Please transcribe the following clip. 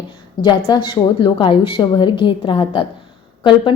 ज्याचा शोध लोक आयुष्यभर घेत राहतात. कल्पना.